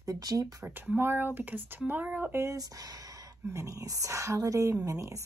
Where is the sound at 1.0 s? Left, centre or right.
Right.